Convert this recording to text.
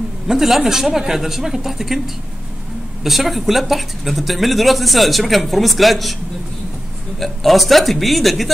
ما انت اللي عامله الشبكة، ده الشبكة بتاعتك انت، ده الشبكة كلها بتاعتك، ده انت بتعملي دلوقتي لسه الشبكة from scratch. آه، static بايدك جيت.